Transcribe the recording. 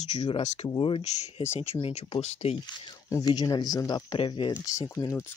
De Jurassic World. Recentemente eu postei um vídeo analisando a prévia de 5 minutos.